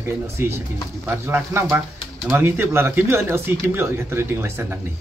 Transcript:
Ka NOC sha kine ki bar jylla khnang ba namar ngi tip lada kim ïoh NOC kim ïoh ïa ka trading license nangne.